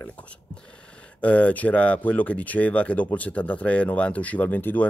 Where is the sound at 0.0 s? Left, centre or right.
Centre.